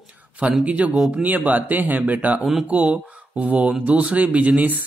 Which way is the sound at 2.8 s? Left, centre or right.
Centre.